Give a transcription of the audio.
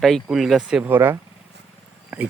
তাই কুল গাছে ভরা। এই।